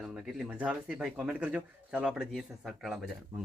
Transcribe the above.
કેટલી મજા આવે છે ભાઈ, કોમેન્ટ કરજો. ચાલો આપણે જઈએ છે સાગટાળા બજાર.